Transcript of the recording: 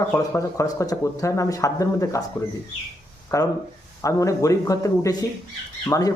খরচ খরচা করতে হয় না, আমি সাধ্যের মধ্যে কাজ করে দিই। কারণ আমি অনেক গরিব ঘর থেকে উঠেছি, মানুষের।